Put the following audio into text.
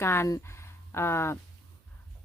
การ